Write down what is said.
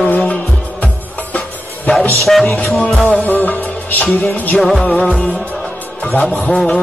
در شهر کولا شیرین جان غم.